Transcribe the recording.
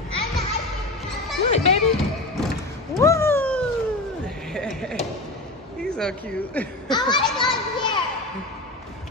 Look, baby. Woo! He's so cute. I want to go in here.